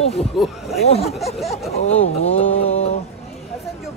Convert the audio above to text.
ओहो।